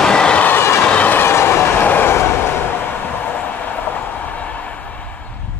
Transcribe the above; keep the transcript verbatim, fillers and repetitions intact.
(no speech)